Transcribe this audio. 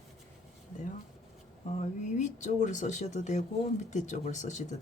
위쪽으로 쓰셔도 되고 밑에 쪽으로 쓰셔도.